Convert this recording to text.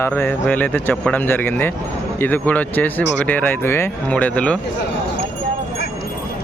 6,000 అయితే చెప్పడం జరిగింది. ఇది కూడా వచ్చేసి ఒకటే రైతువే, మూడు ఎద్దులు.